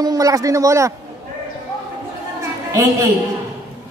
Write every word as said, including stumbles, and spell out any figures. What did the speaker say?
Malakas din ang bola. eight eight.